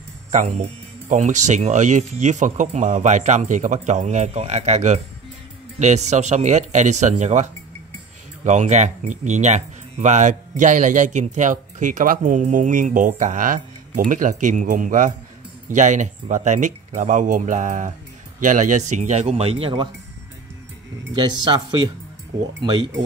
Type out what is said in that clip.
Cần một con mic xịn ở dưới phân khúc mà vài trăm thì các bác chọn ngay con AKG D660S Edition nha các bác. Gọn gàng, nhẹ nhàng. Và dây là dây kèm theo, khi các bác mua nguyên bộ cả bộ mic là kèm gồm có dây này và tay mic, là bao gồm là dây là dây xịn, dây của Mỹ nha các bác, dây Sapphire của Mỹ.